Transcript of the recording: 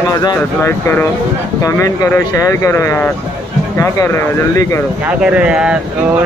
Subscribe करो, comment करो, share करो यार। क्या कर रहे हो, जल्दी करो। क्या कर रहे हो यार?